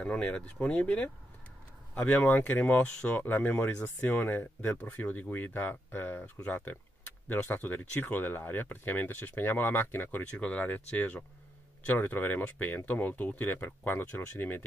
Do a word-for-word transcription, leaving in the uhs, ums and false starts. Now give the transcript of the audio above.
Non era disponibile. Abbiamo anche rimosso la memorizzazione del profilo di guida, eh, scusate, dello stato del ricircolo dell'aria. Praticamente se spegniamo la macchina con il ricircolo dell'aria acceso ce lo ritroveremo spento, molto utile per quando ce lo si dimentica.